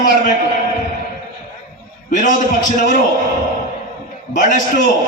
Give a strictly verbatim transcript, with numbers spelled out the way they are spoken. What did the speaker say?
ಮಾಡಬೇಕು. ವಿರೋಧ ಪಕ್ಷದವರು ಬಹಳಷ್ಟು.